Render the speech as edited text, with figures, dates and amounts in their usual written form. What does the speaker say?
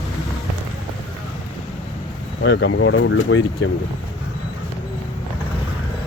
പോയോക്കാം, നമുക്ക് അവിടെ ഉള്ളിൽ പോയി ഇരിക്കാം നമുക്ക്.